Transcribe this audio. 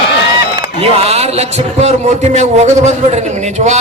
ನೀವು 6 ಲಕ್ಷ ರೂಪಾಯಿ ಅವ್ರ ಮೋತಿ ಮ್ಯಾಗ ಒಗದು ಬಂದ್ಬಿಡ್ರಿ ನಿಮ್ಗೆ ನಿಜವಾ.